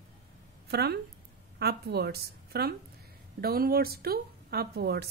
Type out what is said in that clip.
From upwards, from downwards to upwards.